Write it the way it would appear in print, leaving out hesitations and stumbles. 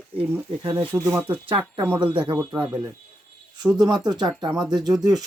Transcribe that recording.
এখানে শুধুমাত্র চারটা মডেল দেখাবো ট্রাভেলের, শুধুমাত্র চারটা। আমাদের যদিও।